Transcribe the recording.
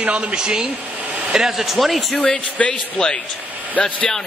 On the machine, it has a 22-inch faceplate that's down.